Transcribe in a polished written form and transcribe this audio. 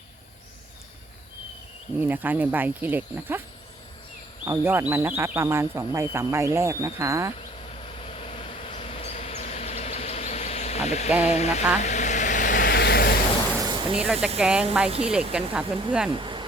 นี่นะคะ ในใบขี้เหล็กนะคะ เอายอดมันนะคะ ประมาณ2ใบ3ใบแรกนะคะ เอาไปแกงนะคะ วันนี้เราจะแกงใบขี้เหล็กกันค่ะเพื่อนๆ